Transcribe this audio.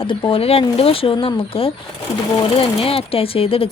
അതുപോലെ രണ്ട് വശവും നമുക്ക് ഇതുപോലെ തന്നെ അറ്റാച്ച് ചെയ്തെടുക്കാം.